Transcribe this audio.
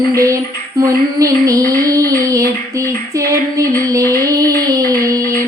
മുന്നിൽ നീ എത്തിച്ചേർന്നില്ലേ.